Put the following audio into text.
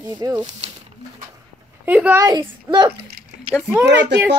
You do. Hey guys, look! The floor right there.